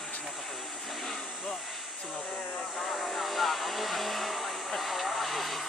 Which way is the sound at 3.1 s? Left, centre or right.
Centre.